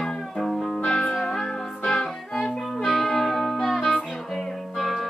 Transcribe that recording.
That's how it's going everywhere, but it's still important.